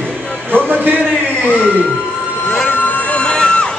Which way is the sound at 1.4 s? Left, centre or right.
Left.